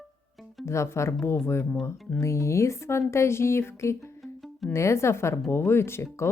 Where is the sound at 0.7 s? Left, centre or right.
Left.